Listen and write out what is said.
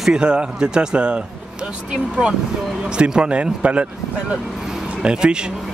Feed her just the steamed prawn. Steamed prawn and pallet. Pallet. And fish?